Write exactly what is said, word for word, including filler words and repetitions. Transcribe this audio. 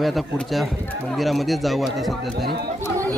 आता पुढच्या मंदिरामध्येच जाऊ आता सध्या तरी.